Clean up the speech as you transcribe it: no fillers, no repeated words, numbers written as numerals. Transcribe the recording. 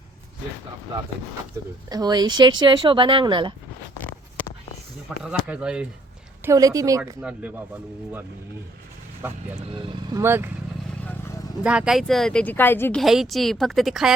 आपलं आता आहे सगळं. होय, शेटशिवाय शोभा नाही अंगणाला. तुझ्या पटरा झाकायचा आहे. ठेवले ती मी. वाडीत आणले बाबानू आम्ही भात्यानं. मग झाकायचं, त्याची काळजी घ्यायची, फक्त ती खाया.